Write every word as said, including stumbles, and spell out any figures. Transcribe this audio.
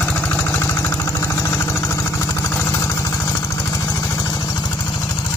(no speech)